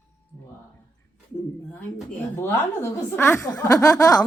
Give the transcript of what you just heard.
와. 뭐 하는 거야? 뭐 하는 너 그거?